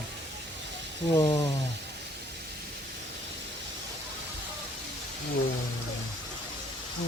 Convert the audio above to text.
우와. 우와.